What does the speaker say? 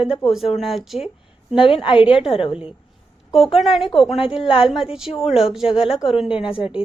पोहोचवण्याची नवीन आयडिया ठरवली. कोकण आणि कोकणातील लाल मातीची ओळख जगाला करून देण्यासाठी.